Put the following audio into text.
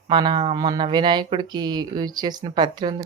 మొన్న వినాయకుడికి యూజ్ చేసిన పత్రి ఉంది.